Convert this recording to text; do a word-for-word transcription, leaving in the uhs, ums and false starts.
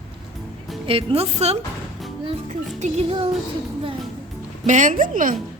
Evet, nasıl? Biraz köfte gibi ama çok güzeldi. Beğendin mi?